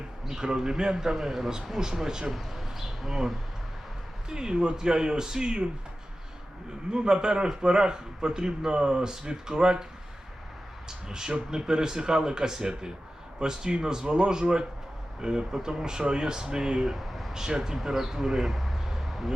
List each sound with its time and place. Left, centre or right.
0.3 s a man's voice: centre
1.1 s a man's voice: centre
2.3 s speech: centre
4.3 s a man's voice: right
6.9 s a man's voice: right
10.8 s a man's voice: right
16.9 s a sound: centre
17.3 s a man's voice: centre